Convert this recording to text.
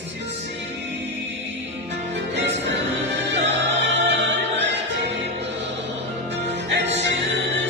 To see. There's food on my table and shoes.